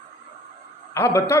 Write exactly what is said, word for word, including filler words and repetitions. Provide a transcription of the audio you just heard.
આ બધા.